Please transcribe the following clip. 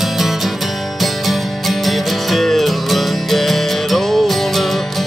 Even children get older.